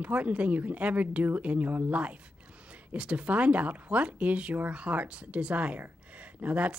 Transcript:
Important thing you can ever do in your life is to find out what is your heart's desire. Now, that